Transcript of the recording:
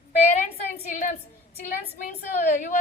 Parents and childrens. Childrens means your.